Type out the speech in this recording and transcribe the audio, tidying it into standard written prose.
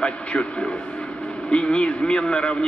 Отчетливо и неизменно равнее.